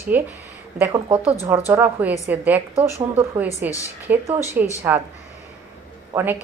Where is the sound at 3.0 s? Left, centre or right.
Right.